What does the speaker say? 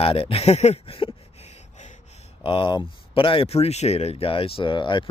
it. But I appreciate it, guys. I